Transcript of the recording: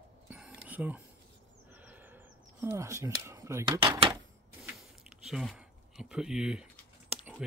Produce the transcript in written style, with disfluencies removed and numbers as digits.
So, seems pretty good. So I'll put you where.